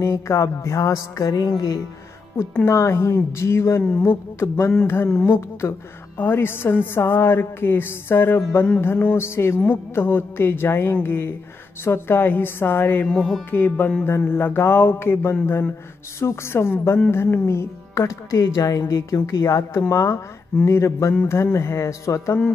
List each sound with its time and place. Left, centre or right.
0.0 s speech: left
2.6 s a woman's voice: left